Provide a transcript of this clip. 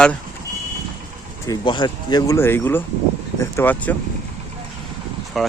আর ঠিক বসার ইয়েগুলো এইগুলো দেখতে পাচ্ছ।